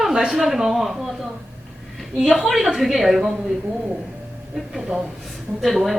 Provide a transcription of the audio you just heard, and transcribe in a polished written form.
날씬하게 나와. 맞아. 이게 허리가 되게 얇아 보이고 예쁘다. 어때, 너네?